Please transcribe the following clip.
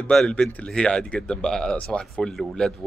بقى للبنت اللي هي عادي جدا بقى، صباح الفل ولاد.